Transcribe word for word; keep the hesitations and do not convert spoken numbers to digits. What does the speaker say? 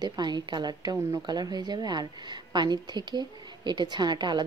পানির কালারটা অন্য কালার হয়ে যাবে আর পানির থেকে এটা ছানাটা আলাদা।